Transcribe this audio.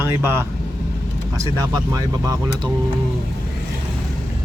Ang iba kasi dapat maibaba ko na tong.